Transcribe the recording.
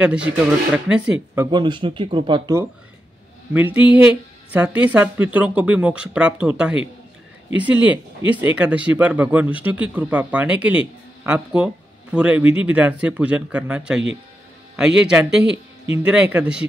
एकादशी का व्रत रखने से भगवान विष्णु की कृपा तो मिलती ही है, साथ ही साथ पितरों को भी मोक्ष प्राप्त होता है। इसीलिए इस एकादशी पर भगवान विष्णु की कृपा पाने के लिए आपको पूरे विधि विधान से पूजन करना चाहिए। आइए जानते हैं इंदिरा एकादशी।